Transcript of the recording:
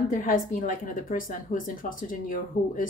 There has been like another person who is interested in you, who is